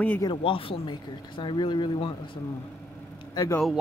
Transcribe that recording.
We need to get a waffle maker because I really, really want some Eggo.